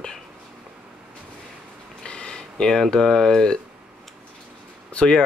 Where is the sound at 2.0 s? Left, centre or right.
Left.